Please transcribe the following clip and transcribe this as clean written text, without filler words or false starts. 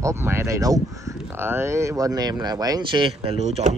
Ốp mẹ đầy đủ. Đấy, bên em là bán xe là lựa chọn.